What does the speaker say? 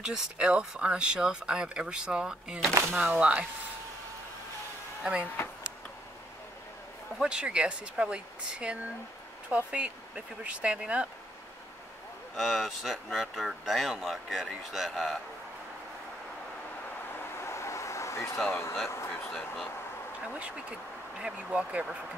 Largest elf on a shelf I have ever saw in my life. I mean, what's your guess? He's probably 10, 12 feet if you were standing up. Sitting right there down like that, he's that high. He's taller than that if he's standing up. I wish we could have you walk over for